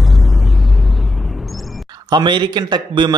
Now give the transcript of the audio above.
American tech Bheeman.